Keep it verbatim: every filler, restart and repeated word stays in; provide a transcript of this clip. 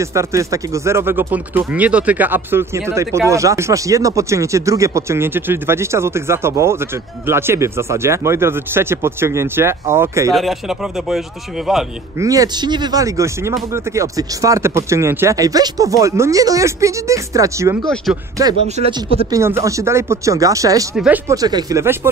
Startuje z takiego zerowego punktu, nie dotyka absolutnie Nie tutaj dotyka. Podłoża. Już masz jedno podciągnięcie, drugie podciągnięcie, czyli dwadzieścia złotych za tobą, znaczy dla ciebie w zasadzie. Moi drodzy, trzecie podciągnięcie, okej. Stary, ja się naprawdę boję, że to się wywali. Nie, to się nie wywali, gościu, nie ma w ogóle takiej opcji. Czwarte podciągnięcie. Ej, weź powoli. No nie, no ja już pięć dych straciłem, gościu. Czekaj, bo ja muszę lecieć po te pieniądze, on się dalej podciąga. Sześć. Ty weź poczekaj chwilę, weź.